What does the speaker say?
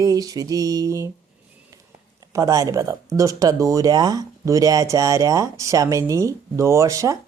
പദാനുപദം. ദുഷ്ടദൂര ദുരാചാര ശമനി ദോഷ.